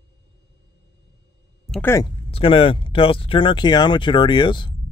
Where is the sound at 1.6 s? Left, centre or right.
Centre.